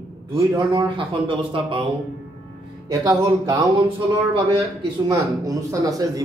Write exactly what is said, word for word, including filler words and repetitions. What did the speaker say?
দুই ধৰণৰ শাসন ব্যৱস্থা পাওঁ। এটা হ'ল গাঁও অঞ্চলৰ বাবে কিছুমান অনুষ্ঠান আছে। যি।